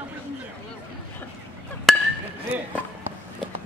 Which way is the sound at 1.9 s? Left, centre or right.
Centre.